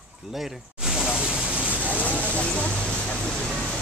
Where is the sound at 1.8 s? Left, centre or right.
Left.